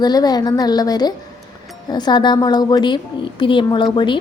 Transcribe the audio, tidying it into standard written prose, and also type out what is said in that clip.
വേണമെന്നുള്ളവർ സാധാ മുളക് പൊടിയും പിരിയൻ മുളക് പൊടിയും.